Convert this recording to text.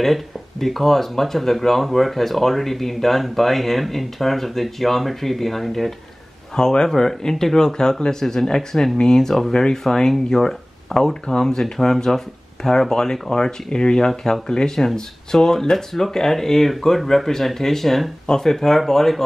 It because much of the groundwork has already been done by him in terms of the geometry behind it. However, integral calculus is an excellent means of verifying your outcomes in terms of parabolic arch area calculations. So let's look at a good representation of a parabolic